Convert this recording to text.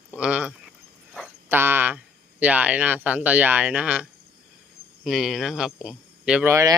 ตายายนะศาลตายายนะฮะ นี่นะครับผมเรียบร้อยแล้ว